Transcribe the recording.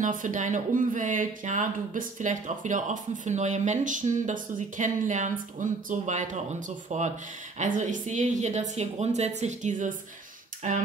Für deine Umwelt, ja, du bist vielleicht auch wieder offen für neue Menschen, dass du sie kennenlernst und so weiter und so fort. Also ich sehe hier, dass hier grundsätzlich dieses